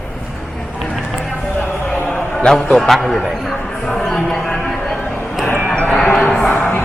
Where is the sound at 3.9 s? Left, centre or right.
Centre.